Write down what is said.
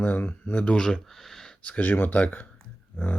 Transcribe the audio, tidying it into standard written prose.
Не дуже, скажімо так,